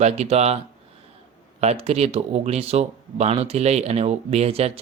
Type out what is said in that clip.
બાકી તો આ વાત કરીએ તો 1992થી લઈ અને 2000.